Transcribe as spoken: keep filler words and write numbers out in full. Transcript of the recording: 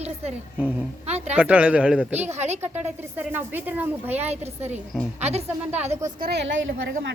ಇಲ್ರಿ ಸರ್. ಹ್ಞೂ ಹ್ಞೂ ಹಾ, ತ್ರಾಸ. ಕಟ್ಟಡ ಹಳೇದು ಹಳೇದೈತೆ. ಈಗ ಹಳಿ ಕಟ್ಟಡ ಐತ್ರಿ ಸರ್. ನಾವು ಬಿದ್ರೆ ನಮ್ಗೆ ಭಯ ಐತ್ರಿ ಸರ್ ಈಗ. ಅದ್ರ ಸಂಬಂಧ ಅದಕ್ಕೋಸ್ಕರ ಎಲ್ಲ ಇಲ್ಲಿ ಹೊರಗೆ.